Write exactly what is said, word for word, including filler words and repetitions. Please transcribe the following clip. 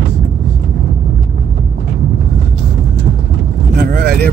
All right,